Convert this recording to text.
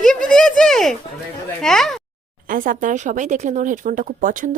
Gift দিয়েছে। হ্যাঁ। As আপনারা সবাই দেখলেন ওর হেডফোনটা খুব পছন্দ।